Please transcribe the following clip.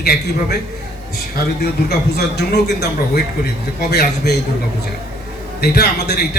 একইভাবে শারদীয় দুর্গাপূজার জন্যও কিন্তু আমরা ওয়েট করি যে কবে আসবে এই দুর্গাপূজা। এটা আমাদের এইটা।